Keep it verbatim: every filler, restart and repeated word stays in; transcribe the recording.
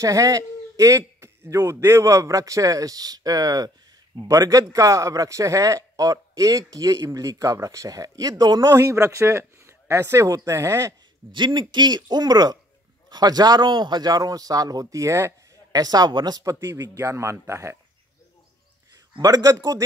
हैं। एक जो देव वृक्ष बरगद का वृक्ष है और एक ये इमली का वृक्ष है। ये दोनों ही वृक्ष ऐसे होते हैं जिनकी उम्र हजारों हजारों साल होती है, ऐसा वनस्पति विज्ञान मानता है। बरगद को।